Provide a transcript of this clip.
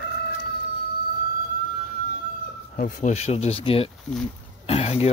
Hopefully she'll just get